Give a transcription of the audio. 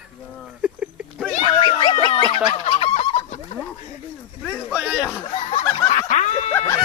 Prince Boyaya.